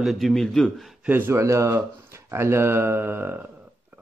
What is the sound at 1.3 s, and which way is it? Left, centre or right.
Speech, right.